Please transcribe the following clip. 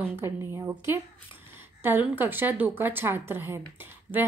करनी है। ओके, तरुण कक्षा 2 का छात्र है। वह।